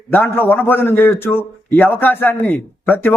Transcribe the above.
దాంట్లో వనభోజనం చేయొచ్చు. ఈ అవకాశాన్ని ప్రతి